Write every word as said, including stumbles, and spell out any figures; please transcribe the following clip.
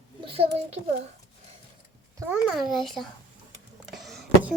Bu sabunki bu. Tamam mı arkadaşlar? Şimdi